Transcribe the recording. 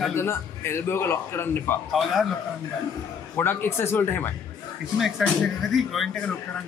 මෙතන එල්බෝ එක ලොක් කරන්න එපා. කවදාවත් ලොක් කරන්න එපා. ගොඩක් එක්සර්සයිස් වලට එහෙමයි. කිසිම එක්සර්සයිස් එකකදී ජොයින්ට් එක ලොක් කරන්න.